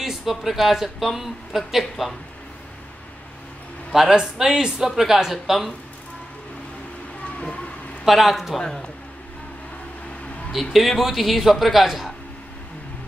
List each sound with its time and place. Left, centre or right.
0.0 s a man's voice: centre
3.9 s speech: centre
4.8 s speech: centre
8.0 s a man's voice: centre
8.5 s a man's voice: centre
10.5 s a man's voice: centre